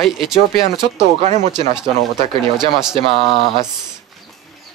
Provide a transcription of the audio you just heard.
はい、エチオピアのちょっとお金持ちの人のお宅にお邪魔してます。